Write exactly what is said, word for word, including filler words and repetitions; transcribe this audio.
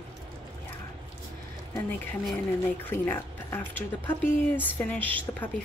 Yeah. Then they come in and they clean up after the puppies, finish the puppy.